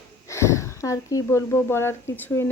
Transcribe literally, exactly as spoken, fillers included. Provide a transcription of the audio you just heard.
আর কি বলবো, বলার কিছুই।